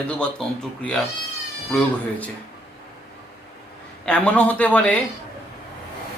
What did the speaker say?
বা তন্ত্রক্রিয়া প্রয়োগ হয়েছে। এমনও হতে পারে।